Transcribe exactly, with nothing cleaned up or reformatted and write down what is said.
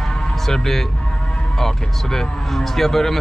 Så det blir... Ja, okej, så det... Ska jag börja med?